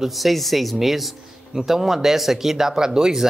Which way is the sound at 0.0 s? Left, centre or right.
Centre.